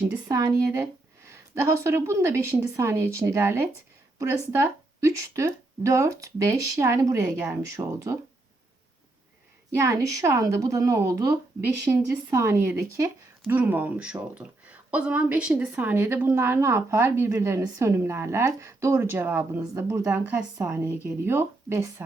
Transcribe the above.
Saniyede. Daha sonra bunu da 5. saniye için ilerlet. Burası da 3'tü. 4, 5 yani buraya gelmiş oldu. Yani şu anda bu da ne oldu? 5. saniyedeki durum olmuş oldu. O zaman 5. saniyede bunlar ne yapar? Birbirlerini sönümlerler. Doğru cevabınız da buradan kaç saniye geliyor? 5 saniye.